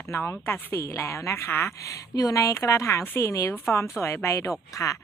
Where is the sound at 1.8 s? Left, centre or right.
Left.